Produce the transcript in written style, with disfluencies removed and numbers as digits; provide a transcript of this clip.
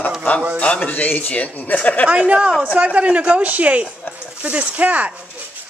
I'm his agent. I know, so I've got to negotiate for this cat.